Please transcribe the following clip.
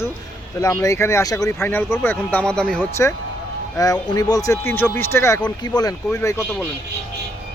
তাহলে আমরা এখানে আশা করি ফাইনাল করব। এখন দামাদামি হচ্ছে। উনি বলছে 320 টাকা। এখন কি বলেন কবির ভাই, কত বলেন?